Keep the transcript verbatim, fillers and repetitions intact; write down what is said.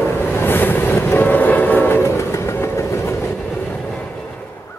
(no speech)